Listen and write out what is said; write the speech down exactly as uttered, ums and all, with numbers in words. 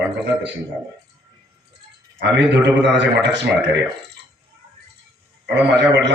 पांडुरंगा दर्शन झालं. आम्ही धोंडोबादादाच्या मठाच माळकरी आहोत. म्हणून माझ्या वडिलांना.